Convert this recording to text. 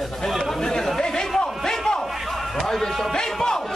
Beleza, beleza. Vem, vem, Paulo, vem, Paulo! Vai deixar. Vem, Paulo!